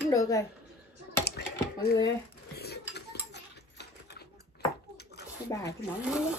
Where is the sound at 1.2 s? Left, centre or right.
Left.